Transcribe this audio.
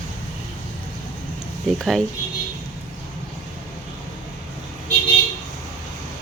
દેખાય.